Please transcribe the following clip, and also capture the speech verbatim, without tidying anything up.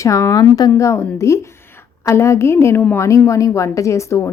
ప్రశాంతంగా ఉంది. అలాగే నేను మార్నింగ్ మార్నింగ్ వంట చేస్తూ.